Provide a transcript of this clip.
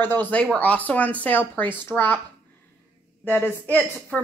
Those, they were also on sale, price drop. That is it for